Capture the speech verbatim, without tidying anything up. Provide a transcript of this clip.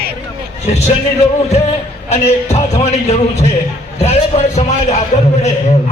શિક્ષણની જરૂર છે અને એકઠા થવાની જરૂર છે. જ્યારે પણ સમાજ આગળ વધે.